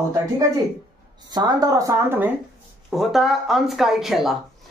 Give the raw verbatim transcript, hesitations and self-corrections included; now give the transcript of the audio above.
होता है, ठीक है जी। शांत और अशांत में होता है अंश का ही खेला।